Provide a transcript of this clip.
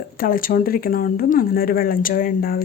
തിളച്ചുകൊണ്ടിരിക്കണോണ്ടും അങ്ങനെ ഒരു വെള്ളം ചുവ ഉണ്ടാവില്ല.